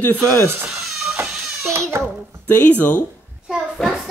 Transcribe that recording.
Do first? Diesel. Diesel? So first.